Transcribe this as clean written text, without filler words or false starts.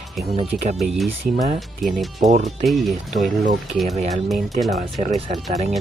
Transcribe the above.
Es una chica bellísima, tiene porte y esto es lo que realmente la va a hacer resaltar en el